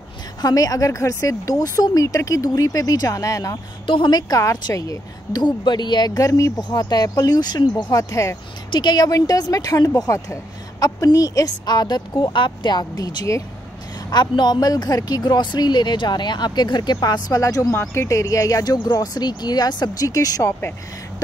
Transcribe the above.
हमें अगर घर से 200 मीटर की दूरी पे भी जाना है ना तो हमें कार चाहिए। धूप बड़ी है, गर्मी बहुत है, पोल्यूशन बहुत है, ठीक है, या विंटर्स में ठंड बहुत है। अपनी इस आदत को आप त्याग दीजिए। आप नॉर्मल घर की ग्रॉसरी लेने जा रहे हैं, आपके घर के पास वाला जो मार्केट एरिया है या जो ग्रॉसरी की या सब्जी की शॉप है,